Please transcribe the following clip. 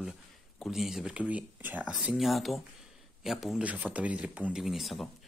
Udinese, perché lui, cioè, ha segnato e appunto ci ha fatto avere i 3 punti, quindi è stato